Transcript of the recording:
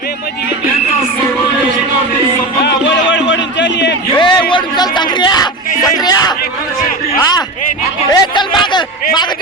ए, वडून चल संग्रिया, संग्रिया. हा, ए, चल माग माग.